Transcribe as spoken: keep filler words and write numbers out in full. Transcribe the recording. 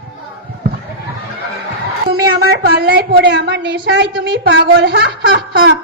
তুমি আমার পাল্লায় পড়ে আমার নেশায় তুমি পাগল, হা হা হা।